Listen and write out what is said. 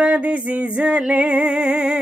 This is.